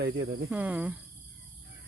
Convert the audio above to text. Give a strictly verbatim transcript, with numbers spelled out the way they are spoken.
อืม